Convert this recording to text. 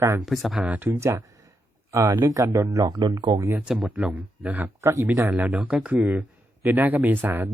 กลางพฤษภาถึงจะ เรื่องการโดนหลอกโดนโกงเนี่ยจะหมดลงนะครับ ก็อีกไม่นานแล้วเนาะก็คือเดือนหน้าก็เมษา